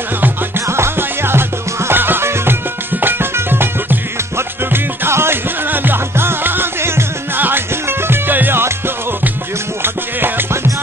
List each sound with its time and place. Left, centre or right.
0.2 s music: right